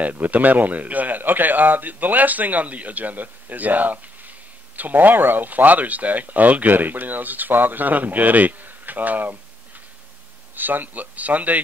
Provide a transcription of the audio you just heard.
With the metal news. Go ahead. Okay, the last thing on the agenda is tomorrow, Father's Day. Oh, goody. Everybody knows it's Father's Day tomorrow. Goody. Sunday,